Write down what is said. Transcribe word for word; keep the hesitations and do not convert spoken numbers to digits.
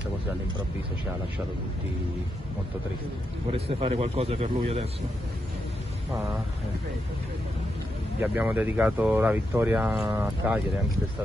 Così all'improvviso ci ha lasciato tutti molto tristi. Vorreste fare qualcosa per lui adesso? Ma, eh, gli abbiamo dedicato la vittoria a Cagliari, anche se è stato